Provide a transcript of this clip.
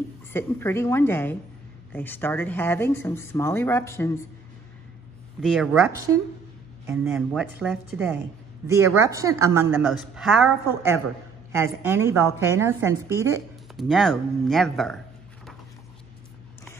Sitting pretty one day, they started having some small eruptions. The eruption, and then what's left today. The eruption among the most powerful ever. Has any volcano since beat it? No, never.